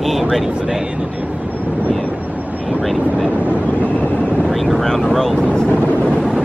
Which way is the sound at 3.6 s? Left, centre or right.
Left.